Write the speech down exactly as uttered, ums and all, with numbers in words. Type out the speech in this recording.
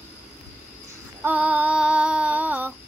Oh.